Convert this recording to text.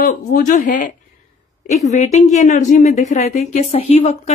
वो जो है एक वेटिंग की एनर्जी में दिख रहे थे कि सही वक्त का।